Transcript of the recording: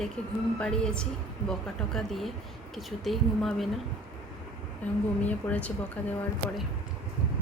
দেখে ঘুম পাড়িয়েছি বকা টকা দিয়ে, কিছুতেই ঘুমাবে না, এখন ঘুমিয়ে পড়েছে বকা দেওয়ার পরে।